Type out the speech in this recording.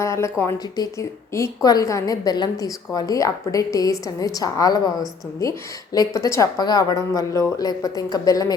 క్వాంటిటీకి ఈక్వల్గానే బెల్లం తీసుకోవాలి. అప్పుడే టేస్ట్ అనేది చాలా బాగా వస్తుంది. లేకపోతే చప్పగా అవ్వడం వల్ల, లేకపోతే ఇంకా బెల్లం.